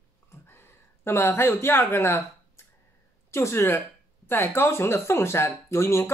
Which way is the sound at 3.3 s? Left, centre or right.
Left.